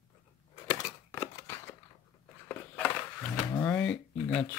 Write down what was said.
Alright, you got